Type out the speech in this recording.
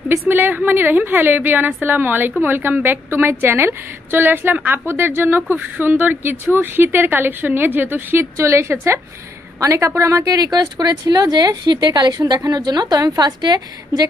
বিসমিল্লাহির রহমানির রহিম। Hello everyone, আসসালামু আলাইকুম, welcome back to my channel. চলে আসলাম আপুদের জন্য খুব সুন্দর কিছু শীতের কালেকশন নিয়ে। যেহেতু শীত চলে এসেছে, অনেক আপুর আমাকে রিকোয়েস্ট করেছিল যে শীতের কালেকশন দেখানোর জন্য। তো আমি ফার্স্টে যে